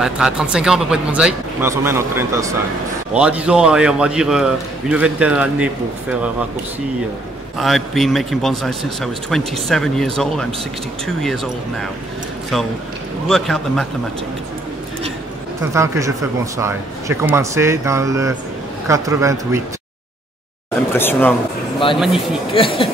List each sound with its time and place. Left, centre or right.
0.0 s speech: centre
7.5 s speech: centre
13.3 s speech: centre
15.7 s speech: centre
20.9 s speech: centre
22.5 s speech: centre